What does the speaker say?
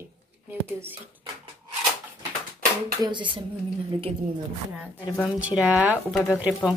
Meu Deus, esse é meu menino aqui do menino. Agora vamos tirar o papel crepom.